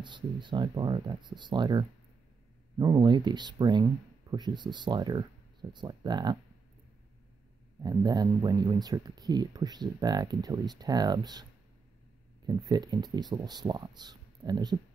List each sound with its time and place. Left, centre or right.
0.0 s speech: centre
7.8 s speech: centre
12.4 s speech: centre